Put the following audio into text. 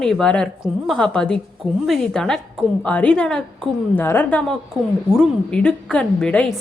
வரர்க்கும் மகபதிக்கும் விதி தனக்கும் அரிதனக்கும் நரர்தமக்கும் உறும் இடுக்கண் விடை.